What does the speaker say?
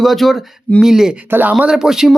বছর মিলে। তাহলে আমাদের পশ্চিমবঙ্গ।